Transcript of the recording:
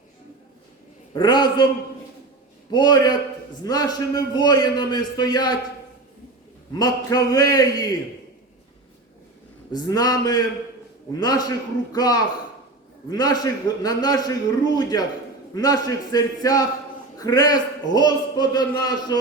Разом поряд з нашими воїнами стоять Маккавеї. З нами в наших руках, на наших грудях, в наших серцях хрест Господа нашого.